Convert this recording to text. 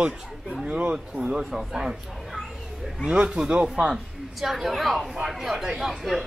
牛肉土豆炒饭，牛肉土豆饭。只有牛肉，没有土豆。